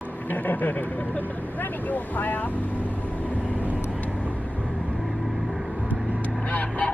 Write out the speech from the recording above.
那你给我拍啊。